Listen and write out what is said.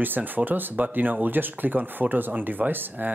Recent photos, but we'll just click on photos on device.